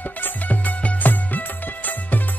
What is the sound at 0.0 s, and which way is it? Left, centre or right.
Music, left.